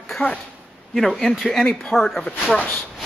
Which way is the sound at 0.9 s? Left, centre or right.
Centre.